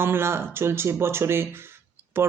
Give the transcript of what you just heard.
মামলা চলছে বছরে পর।